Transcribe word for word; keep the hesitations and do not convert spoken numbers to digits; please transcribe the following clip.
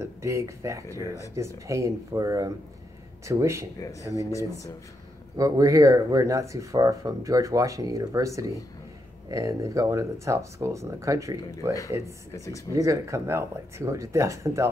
A big factor, like just paying for um, tuition. Yes, I mean, it's expensive. Well, we're here. We're not too far from George Washington University, and they've got one of the top schools in the country. They do. But it's, It's expensive. You're going to come out like two hundred thousand dollars.